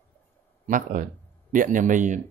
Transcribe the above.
Mắc ở điện nhà mình.